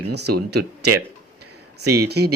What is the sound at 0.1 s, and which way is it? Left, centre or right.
Speech, right.